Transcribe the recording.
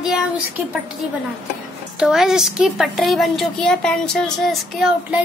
हम इसकी पटरी बनाते हैं। तो गाइस इसकी पटरी बन चुकी है, पेंसिल से इसकी आउटलाइन।